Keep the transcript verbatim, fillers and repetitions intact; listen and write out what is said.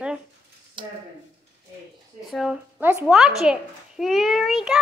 Seven, eight, six. So let's watch it. Here we go.